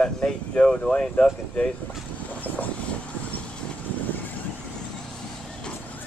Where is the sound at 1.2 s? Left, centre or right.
Left.